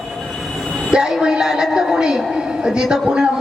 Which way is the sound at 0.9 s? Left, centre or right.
Centre.